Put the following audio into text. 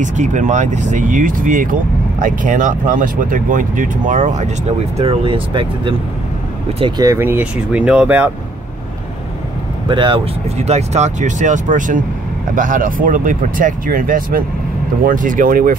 Keep in mind, this is a used vehicle. I cannot promise what they're going to do tomorrow. I just know we've thoroughly inspected them. We take care of any issues we know about. But if you'd like to talk to your salesperson about how to affordably protect your investment, the warranties go anywhere.